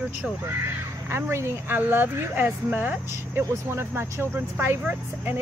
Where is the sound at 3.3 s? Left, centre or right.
Right.